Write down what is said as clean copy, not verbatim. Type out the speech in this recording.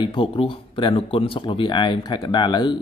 ភោគរស់ព្រះអនុគណស្រុកល្វាឯមខេត្តកណ្ដាលឥឡូវ។